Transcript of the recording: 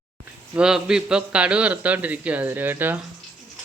ബോബി ഇപ്പോൾ കടുക് വറുത്തോണ്ടിരിക്കുക അതിൽ കേട്ടോ.